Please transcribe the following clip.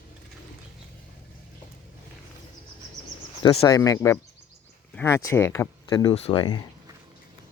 จะใส่แม็กแบบ5แฉกครับ จะดูสวย